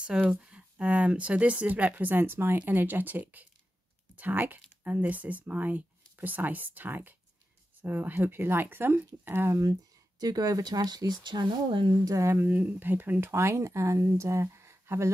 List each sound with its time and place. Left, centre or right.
0.0 s speech: centre; by 9.6 s right
9.6 s speech: right
11.9 s speech: right
12.4 s speech: right